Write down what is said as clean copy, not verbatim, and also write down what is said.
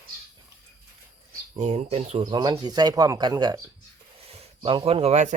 นี่มันเป็นสูตรของมันสิใส่พร้อมกันก็ บางคนก็ว่าใส่